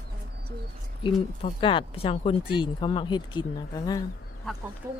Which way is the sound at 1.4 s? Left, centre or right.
Left.